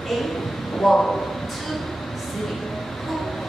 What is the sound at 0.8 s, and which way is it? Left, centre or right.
Speech, centre.